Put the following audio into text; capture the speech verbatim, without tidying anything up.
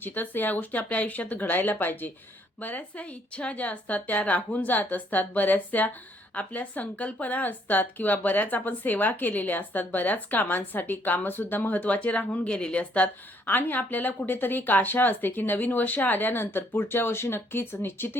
निश्चितच या गोष्टी आपल्या आयुष्यात घडायला पाहिजे. बऱ्याचशा इच्छा ज्या असतात त्या राहून जात असतात, बऱ्याचशा आपल्या संकल्पना असतात किंवा बऱ्याच आपण सेवा केलेल्या असतात, बऱ्याच कामांसाठी कामंसुद्धा महत्त्वाचे राहून गेलेले असतात आणि आपल्याला कुठेतरी एक आशा असते की नवीन वर्ष आल्यानंतर पुढच्या वर्षी नक्कीच निश्चित.